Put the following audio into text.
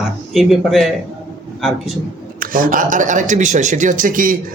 এই ব্যাপারে আর কিছু। আরেকটি বিষয়, সেটি হচ্ছে কি,